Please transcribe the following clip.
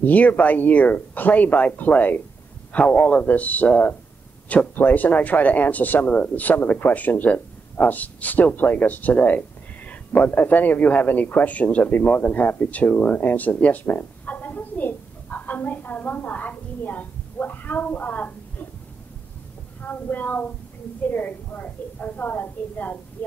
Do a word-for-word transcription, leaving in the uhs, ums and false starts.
Year by year, play by play, how all of this uh, took place. And I try to answer some of the, some of the questions that uh, still plague us today. But if any of you have any questions, I'd be more than happy to uh, answer them. Yes, ma'am. Uh, my question is, uh, among, among uh, academia, what, how, um, how well considered or, or thought of is uh, the